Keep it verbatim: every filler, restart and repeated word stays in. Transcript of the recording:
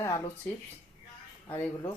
আলু চিপস আর এগুলো।